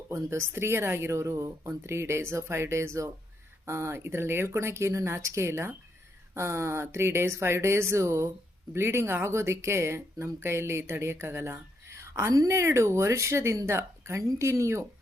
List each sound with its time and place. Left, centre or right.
0.1 s a woman's voice: right